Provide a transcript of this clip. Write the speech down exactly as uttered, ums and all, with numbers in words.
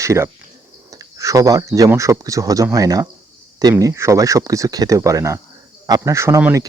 Syrup. সবার যেমন সব কিছু হজম হয় না, তেমনি সবাই সব কিছু খেতেও পারে না। আপনার সোনামণিকে।